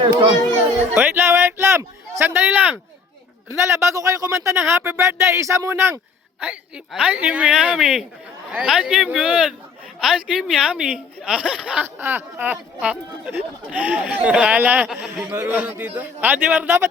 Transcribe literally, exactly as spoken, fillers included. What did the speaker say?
Wait lang, wait lang. Sandali lang. Sandali, bago kayo kumanta ng happy birthday, isa munang ice cream yummy. Ice cream good. Ice cream yummy. Wala. Di marunong dito. Ah, di ba dapat.